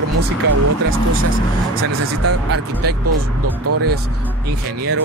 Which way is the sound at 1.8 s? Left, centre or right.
Right.